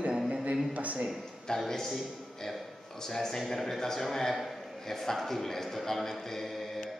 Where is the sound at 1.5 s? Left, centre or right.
Centre.